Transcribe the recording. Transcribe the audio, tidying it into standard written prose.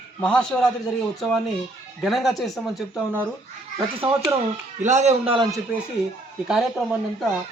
మహాశివరాత్రి జరిగే ఉత్సవాన్ని ఘనంగా చేస్తామని చెప్తా ఉన్నారు. ప్రతి సంవత్సరం ఇలాగే ఉండాలని చెప్పేసి ఈ కార్యక్రమాన్ని అంతా.